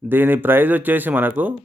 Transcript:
దీని ప్రైస్ వచ్చేసి మనకు